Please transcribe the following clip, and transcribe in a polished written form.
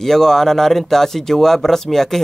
Iyagoo aanan arrintaasi jawaab rasmi ah ka.